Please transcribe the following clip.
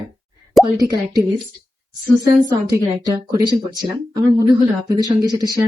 Political activist Susan সন্টেগের একটা quotation পড়ছিলাম। আমার মনে হলো আপনাদের সঙ্গে সেটা শেয়ার।